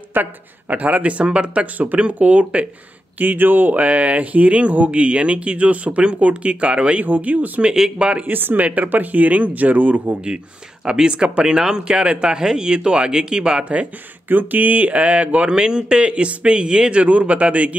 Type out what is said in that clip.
तक, 18 दिसंबर तक supreme court की जो हियरिंग होगी, यानी कि जो सुप्रीम कोर्ट की कार्रवाई होगी, उसमें एक बार इस मैटर पर हियरिंग जरूर होगी। अभी इसका परिणाम क्या रहता है ये तो आगे की बात है, क्योंकि गवर्नमेंट इस पे ये जरूर बता देगी।